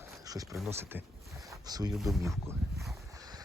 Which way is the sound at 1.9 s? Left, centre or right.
Centre.